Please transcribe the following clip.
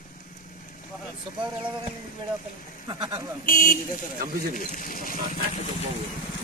సుబ్బారావు ఎలా? ఎంపీ.